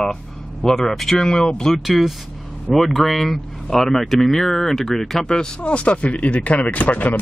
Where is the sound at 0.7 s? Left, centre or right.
Centre.